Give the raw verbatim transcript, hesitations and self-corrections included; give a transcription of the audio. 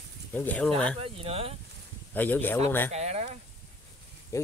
Dẻo dẻo luôn nè. Cái gì nữa? Rồi dẻo dẻo luôn nè. Kè đó. Dẻo.